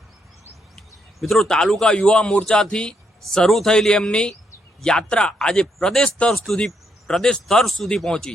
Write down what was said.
મિત્રો, તાલુકા યુવા મોરચાથી શરૂ થયેલી એમની યાત્રા આજે પ્રદેશ સ્તર સુધી પહોંચી.